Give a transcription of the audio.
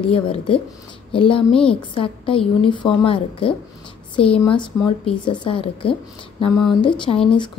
வெளியே வருது. எல்லாமே எக்ஸாக்டாக யூனிஃபார்மாக இருக்குது, சேமாக ஸ்மால் பீசஸாக இருக்குது. நம்ம வந்து சைனீஸ்.